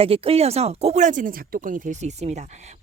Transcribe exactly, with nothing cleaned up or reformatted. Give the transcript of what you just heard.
끌려서 꼬부라지는 작두콩이 될 수 있습니다.